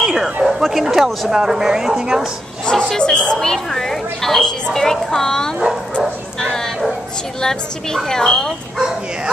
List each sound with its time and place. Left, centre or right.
0.0 s bow-wow: centre
0.4 s speech: centre
2.7 s a sound: centre
3.0 s a woman's voice: centre
3.3 s a woman's voice: centre
6.4 s bow-wow: centre
7.4 s a woman's voice: centre